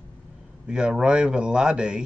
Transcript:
We got Ryan Vilade.